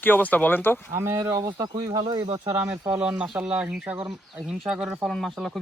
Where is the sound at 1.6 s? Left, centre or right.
Right.